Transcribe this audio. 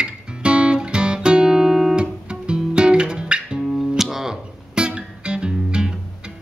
Så.